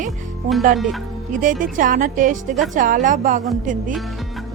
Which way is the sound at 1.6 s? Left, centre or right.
Right.